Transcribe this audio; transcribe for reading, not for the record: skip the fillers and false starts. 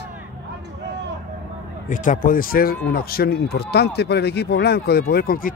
Esta puede ser una opción importante para el equipo blanco de poder conquistar.